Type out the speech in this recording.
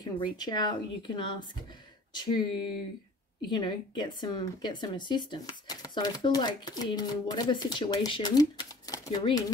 Can reach out, you can ask to, you know, get some assistance. So I feel like in whatever situation you're in,